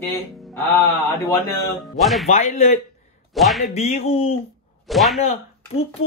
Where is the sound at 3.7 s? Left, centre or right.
Left.